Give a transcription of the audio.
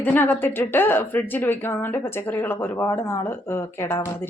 ഇതിനകത്തിട്ടിട്ട് ഫ്രിഡ്ജിൽ വെക്കുകയാണെന്നുണ്ടെങ്കിൽ പച്ചക്കറികളൊക്കെ ഒരുപാട് നാൾ കേടാവാതിരിക്കും.